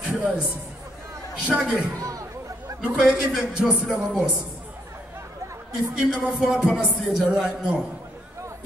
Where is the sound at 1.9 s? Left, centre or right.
Right.